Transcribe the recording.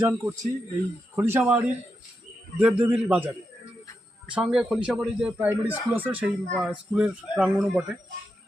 করছি এই খলিশাবাড়ির দেবদেবীর বাজারে। সঙ্গে খলিশাবাড়ি যে প্রাইমারি স্কুল আছে সেই স্কুলের প্রাঙ্গণও বটে।